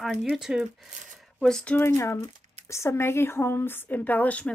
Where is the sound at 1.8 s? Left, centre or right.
Left.